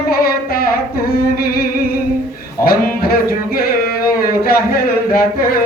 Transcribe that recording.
ক্ষমতা তুমি, অন্ধ যুগে ও জাহেলরা।